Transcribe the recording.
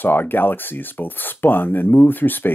Saw galaxies both spun and moved through space.